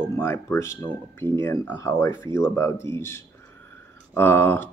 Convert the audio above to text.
My personal opinion on how I feel about these.